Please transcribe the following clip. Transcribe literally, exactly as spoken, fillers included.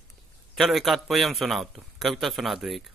चलो एक आध पोयम सुनाओ तो, कविता सुना दो एक।